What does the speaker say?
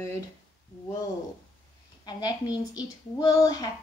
Will. And that means it will happen.